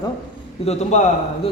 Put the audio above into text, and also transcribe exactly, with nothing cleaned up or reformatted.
ಇದು ತುಂಬ ಇದು.